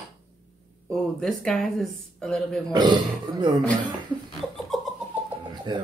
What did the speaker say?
Oh, this guy's is a little bit more. No, no.